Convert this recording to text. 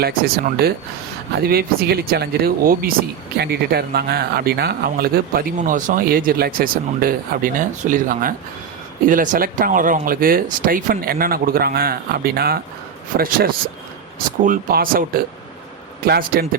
Relaxation உண்டு. அதுவே physically challenge OBC கேண்டிடேட்டாக இருந்தாங்க அப்படின்னா அவங்களுக்கு 13 வருஷம் ஏஜ் ரிலாக்ஸேஷன் உண்டு அப்படின்னு சொல்லியிருக்காங்க. இதில் செலக்ட் ஆகிறவங்களுக்கு ஸ்டைஃபன் என்னென்ன கொடுக்குறாங்க அப்படின்னா, freshers, school pass out, class 10th.